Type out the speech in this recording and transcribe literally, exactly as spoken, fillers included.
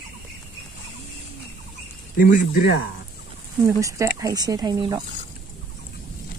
लेंबोजोबद्रा। बेखौ सिफ्ले थाइसे थाइनैल'।